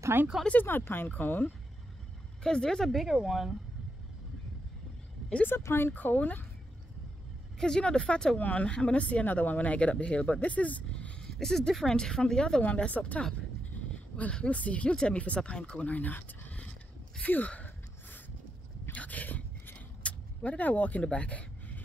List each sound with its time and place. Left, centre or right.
0.6 s speech: left
1.0 s speech: left
2.4 s speech: centre
2.9 s speech: centre
5.6 s speech: left
7.5 s speech: centre
8.4 s speech: left
11.3 s speech: centre
11.9 s speech: centre
12.6 s speech: left
13.9 s a sound: left
14.3 s speech: left
15.8 s speech: left
18.9 s a sound: left